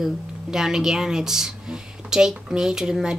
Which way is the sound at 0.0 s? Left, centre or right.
Centre.